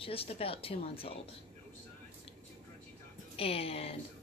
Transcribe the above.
Just about 2 months old. And